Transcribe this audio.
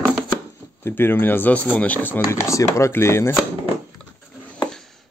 Теперь у меня заслоночки, смотрите, все проклеены.